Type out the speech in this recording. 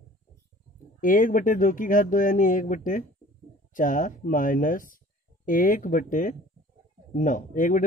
1/2 की घात 2 यानी 1/4 माइनस 1/9, 1।